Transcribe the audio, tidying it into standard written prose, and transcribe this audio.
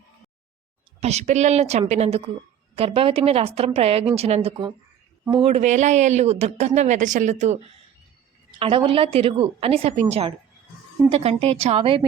పసిపిల్లలను చంపినందుకు, గర్భవతి మీద అస్త్రం ప్రయోగించినందుకు 3000 ఏళ్ళు దుర్గంధం వెదజల్లుతూ అడవుల్లో తిరుగు అని శపించాడు. ఇంతకంటే చావే.